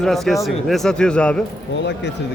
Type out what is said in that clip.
Rast gelsin. Ne satıyoruz abi? Oğlak getirdik.